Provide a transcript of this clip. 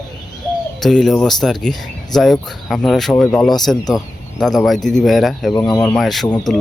তো এই অবস্থা আর কি। যাই হোক, আপনারা সবাই ভালো আছেন তো দাদা ভাই দিদি ভাইয়েরা এবং আমার মায়ের সমতুল্য।